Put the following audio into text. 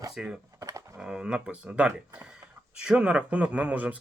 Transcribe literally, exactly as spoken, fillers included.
Е, написано. Далі. Що на рахунок ми можемо